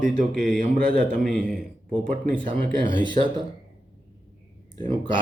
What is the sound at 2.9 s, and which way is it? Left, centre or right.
Speech, right.